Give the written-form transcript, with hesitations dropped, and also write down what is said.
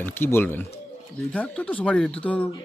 কি বলবেন? বিধায়ক তো সবারই, এটা তো।